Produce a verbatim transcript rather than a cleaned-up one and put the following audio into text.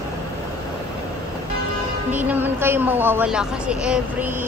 Hindi naman kayo mawawala kasi every